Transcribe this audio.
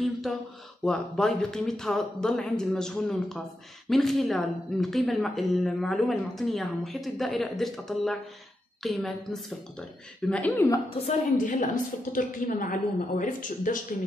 بقيمته و pi بقيمتها، ضل عندي المجهول نون قاف. من خلال القيمة المعلومة اللي معطيني إياها محيط الدائرة قدرت أطلع قيمة نصف القطر. بما إني صار عندي هلأ نصف القطر قيمة معلومة أو عرفت شو قديش قيمة.